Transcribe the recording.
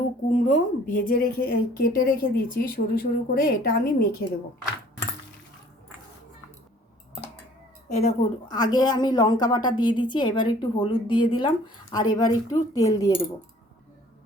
কুমড়ো ভেজে রেখে, কেটে রেখে দিয়েছি সরু সরু করে, এটা আমি মেখে দেবো। এই দেখুন, আগে আমি লঙ্কা বাটা দিয়ে দিচ্ছি, এবার একটু হলুদ দিয়ে দিলাম, আর এবার একটু তেল দিয়ে দেবো।